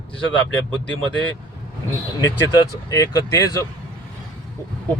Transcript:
तसंच आपल्या बुद्धीमध्ये निश्चितच एक तेज.